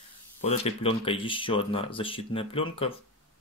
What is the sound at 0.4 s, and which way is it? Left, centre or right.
Speech, centre.